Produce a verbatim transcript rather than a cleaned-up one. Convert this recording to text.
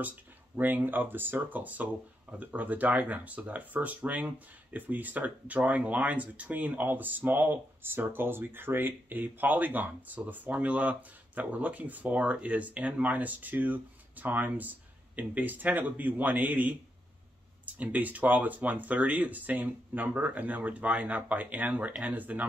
Ring of the circle, so or the, or the diagram. So that first ring, if we start drawing lines between all the small circles, we create a polygon. So the formula that we're looking for is n minus two times, in base ten it would be one eighty, in base twelve it's one thirty, the same number, and then we're dividing that by n, where n is the number.